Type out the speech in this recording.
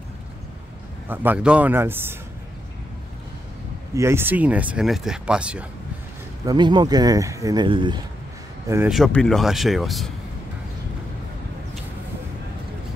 McDonald's. Y hay cines en este espacio. Lo mismo que en el shopping Los Gallegos.